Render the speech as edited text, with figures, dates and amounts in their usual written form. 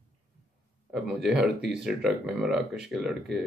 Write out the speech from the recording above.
अब मुझे हर तीसरे ट्रक में मराकश के लड़के